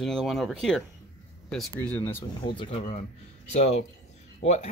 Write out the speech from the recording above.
Another one over here. This screws in this one, holds the cover on. So what